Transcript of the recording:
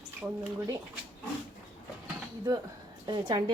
ഒന്നും കൂടി ഇത് ചണ്ടി.